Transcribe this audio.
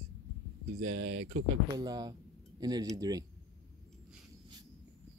Is a Coca-Cola energy drink.